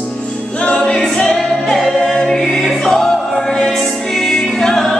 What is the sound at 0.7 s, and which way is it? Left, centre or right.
Choir, left.